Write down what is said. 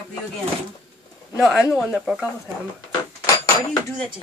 Up with you again, huh? No, I'm the one that broke up with him. Why do you do that to